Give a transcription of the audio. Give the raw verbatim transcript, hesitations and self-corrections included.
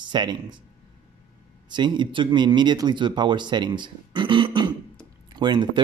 Settings. See, it took me immediately to the power settings. We're in the third.